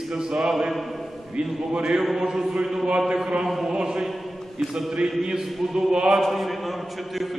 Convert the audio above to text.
Сказали: він говорив: можу зруйнувати храм Божий і за 3 дні збудувати. Навчити.